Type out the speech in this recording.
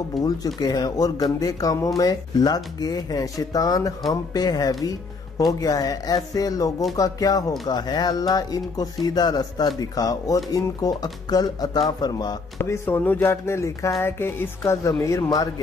भूल चुके हैं और गंदे कामों में लग गए हैं। शैतान हम पे हैवी हो गया है, ऐसे लोगों का क्या होगा? है अल्लाह, इनको सीधा रास्ता दिखा और इनको अक्ल अता फरमा। अभी सोनू जाट ने लिखा है कि इसका ज़मीर मर।